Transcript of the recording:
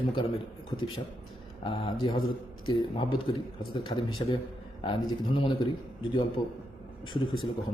মোকাররমের খতিব সাহেব, যে হজরতকে মহব্বত করি, হজরতের খাদেম হিসাবে নিজেকে ধন্য মনে করি, যদি অল্প সুযোগ হয়েছিল কখনো।